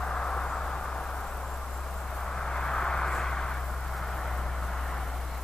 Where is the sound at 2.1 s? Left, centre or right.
Centre.